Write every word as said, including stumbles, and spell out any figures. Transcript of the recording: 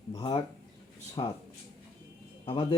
ভাগ সাত। আমাদের।